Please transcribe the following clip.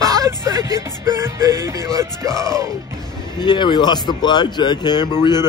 Second spin, baby. Let's go. Yeah, we lost the blackjack hand, but we hit